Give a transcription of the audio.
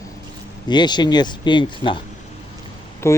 Jesień jest piękna. Tu